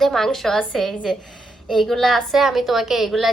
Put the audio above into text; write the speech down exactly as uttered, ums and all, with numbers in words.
মাংস আছে, এই যে এইগুলা আছে, আমি তোমাকে এইগুলা।